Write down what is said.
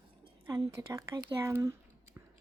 난 들어가렴.